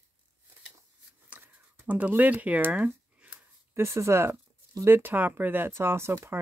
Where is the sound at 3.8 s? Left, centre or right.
Right.